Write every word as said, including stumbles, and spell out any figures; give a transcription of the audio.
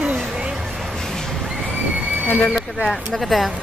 And then look at that. Look at that.